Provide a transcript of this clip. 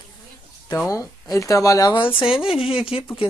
Então ele trabalhava sem energia aqui, porque